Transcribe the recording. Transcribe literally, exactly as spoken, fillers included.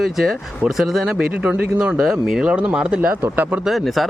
വെച്ച് ഒരു സ്ഥലത്ത് തന്നെ ബെയ്റ്റ് ഇട്ടുകൊണ്ടിരിക്കുന്നതുകൊണ്ട് മീനുകൾ അവിടെ നിന്ന് മാറത്തില്ല. തൊട്ടപ്പുറത്ത് നിസാർ.